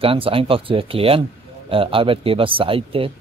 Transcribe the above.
Ganz einfach zu erklären, Arbeitgeberseite.